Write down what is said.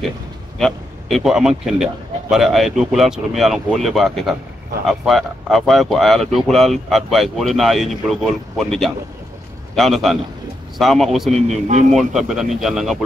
Ke. I ko a maŋ kendeyaa. Bari a ye dookuulaalu soto miŋ ye a loŋ ko wolu le be a ke kaŋ. A fo a ye ko a ye a la dookuulaalu advice, wolu naa ye ɲiŋ bulokolu bondi jaŋ. You understand? Saama wo siniŋ niŋ moolu tambita niŋ jaŋ na ŋa.